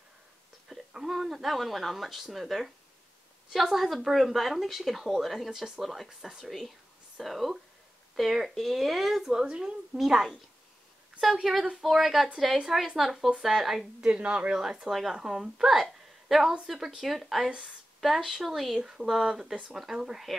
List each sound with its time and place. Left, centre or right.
0.7 s speech: centre
6.0 s speech: centre
6.4 s speech: centre
9.3 s speech: centre
9.9 s speech: centre
11.7 s speech: centre
14.0 s a woman's voice: right
14.6 s a woman's voice: centre
17.5 s a woman's voice: right
18.0 s speech: centre